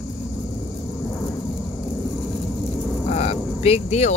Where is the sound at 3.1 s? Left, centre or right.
Left.